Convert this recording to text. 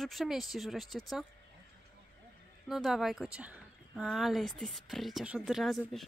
Że przemieścisz wreszcie, co? No dawaj, kocie. Ale jesteś spryciarz, od razu wiesz.